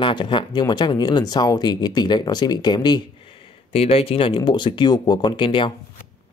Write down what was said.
Chẳng hạn, nhưng mà chắc là những lần sau thì cái tỷ lệ nó sẽ bị kém đi. Thì đây chính là những bộ skill của con Kendel.